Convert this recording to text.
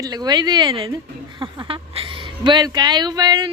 એટલે વહી દઈએ ને. બોલ, કાંઈ ઉપાડ્યું.